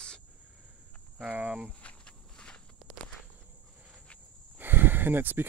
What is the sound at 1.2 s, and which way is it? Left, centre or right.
Speech, right.